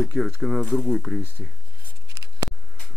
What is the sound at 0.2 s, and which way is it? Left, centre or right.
Speech, centre.